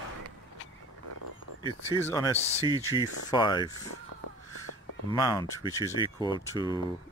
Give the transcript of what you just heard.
It is on a CG5 mount, which is equal to